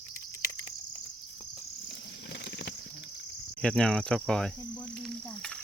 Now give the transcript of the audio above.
เฮ็ดหยังเจ้าก้อย เฮ็ดบดดินจ้ะ